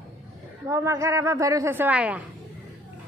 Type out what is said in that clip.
Mau makan apa baru sesuai ya?